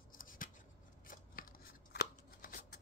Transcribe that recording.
(no speech)